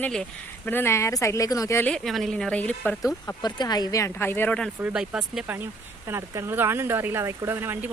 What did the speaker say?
പിന്നല്ലേ ഇവിടുന്ന് നേരെ സൈഡിലേക്ക് നോക്കിയാൽ ഞാൻ പറഞ്ഞില്ലേ, റെയിൽ ഇപ്പുറത്തും അപ്പുറത്ത് ഹൈവേ ആണ്. ഹൈവേ റോഡാണ്. ഫുൾ ബൈപ്പാസിന്റെ പണിയും ഒക്കെ നടക്കുക. നിങ്ങൾ കാണുന്നുണ്ടോ അറിയില്ല, അതായിക്കൂടെ അങ്ങനെ വണ്ടി.